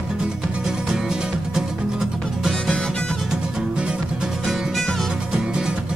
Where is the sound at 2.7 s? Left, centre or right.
Centre.